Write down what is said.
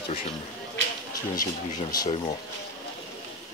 Tuším, 30 bližnjem sejmu.